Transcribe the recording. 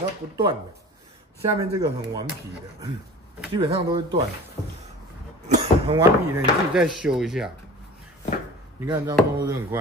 它不断的。下面这个很顽皮的，基本上都会断。很顽皮的，你自己再修一下。你看这样动作就很快。